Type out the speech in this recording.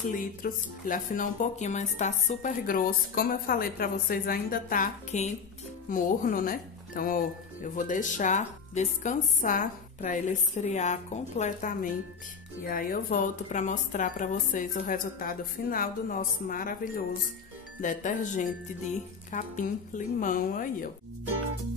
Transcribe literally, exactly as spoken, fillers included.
Litros. Ele afinou um pouquinho, mas tá super grosso. Como eu falei pra vocês, ainda tá quente, morno, né? Então, ó, eu vou deixar descansar pra ele esfriar completamente. E aí eu volto pra mostrar pra vocês o resultado final do nosso maravilhoso detergente de capim-limão aí, ó.